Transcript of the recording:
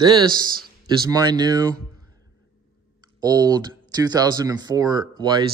This is my new old 2004 YZ.